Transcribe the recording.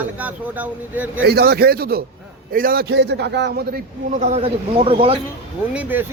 হালকা সোডা উনি। এই দাদা খেয়েছো তো? এই দাদা খেয়েছে কাকা, আমাদের এই পুরোনো কাকার কাছে মটর গলা। উনি বেশি।